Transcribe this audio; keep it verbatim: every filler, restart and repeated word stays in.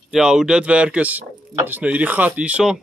Ja, hoe dit werk is, dit is nou hierdie gat hierso.